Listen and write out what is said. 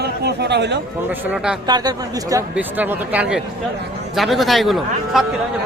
15-16টা হইলো। 15-16টা। টার্গেট 20টা। 20টার মতো টার্গেট। যাবে কোথায় এগুলো? 7 কিলো।